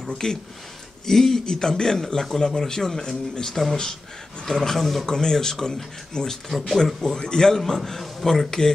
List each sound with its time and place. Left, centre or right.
0.2 s a man's voice: left
1.0 s speech: centre
1.4 s a man's voice: left; by 5.0 s centre
5.0 s a man's voice: left